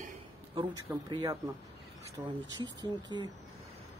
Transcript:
Ручкам приятно, что они чистенькие.